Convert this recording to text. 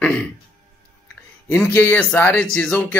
इनके ये सारे चीज़ों के।